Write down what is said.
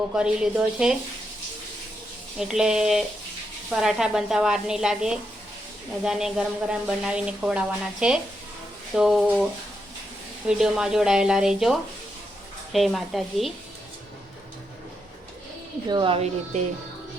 કરી લીધો છે, એટલે પરાઠા બનતા વાર નહીં લાગે. બધાને ગરમ ગરમ બનાવીને ખવડાવવાના છે, તો વિડીયોમાં જોડાયેલા રહેજો. જય માતાજી. જો આવી રીતે.